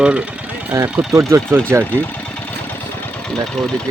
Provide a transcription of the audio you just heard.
খুব তোড়জোড় চলছে আর কি। দেখো ওদিকে।